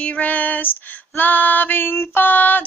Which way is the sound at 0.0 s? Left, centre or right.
Left.